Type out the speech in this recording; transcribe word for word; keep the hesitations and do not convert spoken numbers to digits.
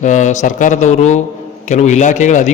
ಸರ್ಕಾರದವರು ಕೆಲವು ಇಲಾಖೆಗಳ.